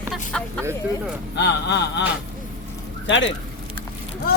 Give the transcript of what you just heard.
ആ ആ ആ ചാട്.